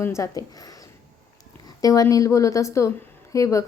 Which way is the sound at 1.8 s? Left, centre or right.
Left.